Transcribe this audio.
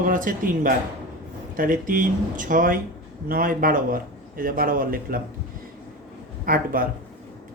আছে? তিনবার। তাহলে 3, 6, 9, 12 বার। এই যে 12 বার লিখলাম, 8 বার।